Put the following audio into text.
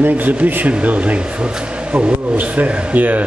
An exhibition building for a World's Fair. Yeah.